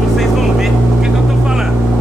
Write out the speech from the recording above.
Vocês vão ver o que que eu tô falando.